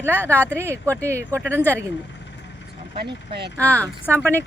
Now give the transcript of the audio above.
ఇట్లా రాత్రి కొట్టడం జరిగింది. సంపనికి.